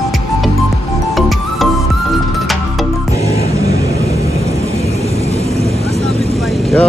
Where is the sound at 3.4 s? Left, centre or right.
Centre.